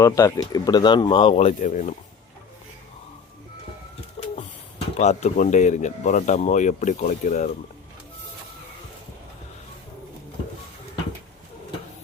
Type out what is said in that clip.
பரோட்டாக்கு இப்படி தான் மாவு குழைக்க வேணும். பார்த்து கொண்டே இருங்கள் பரோட்டா மாவு எப்படி குழைக்கிறாருன்னு.